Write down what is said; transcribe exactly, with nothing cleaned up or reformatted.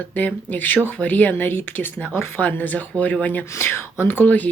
Якщо хворіє на рідкісне орфанне захворювання, онкологічне.